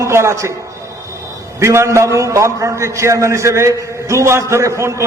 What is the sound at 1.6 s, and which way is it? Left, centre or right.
A man's voice, right.